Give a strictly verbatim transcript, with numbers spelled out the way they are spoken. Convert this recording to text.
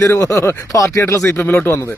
വലിയൊരു പാർട്ടിയായിട്ടുള്ള C P എമ്മിലോട്ട് വന്നത്.